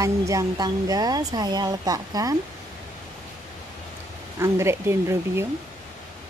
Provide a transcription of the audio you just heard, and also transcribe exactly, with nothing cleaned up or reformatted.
Panjang tangga saya letakkan anggrek dendrobium.